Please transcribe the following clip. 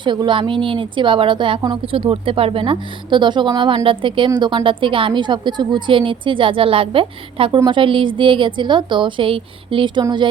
সেগুলো আমি নিয়ে নিচ্ছি। বাবারা তো এখনও কিছু ধরতে পারবে না, তো দশকর্মা ভাণ্ডার থেকে, দোকানটার থেকে আমি সব কিছু গুছিয়ে নিচ্ছি যা যা লাগবে। ঠাকুরমশাই লিস্ট দিয়ে গেছিলো, তো সেই লিস্ট অনুযায়ী।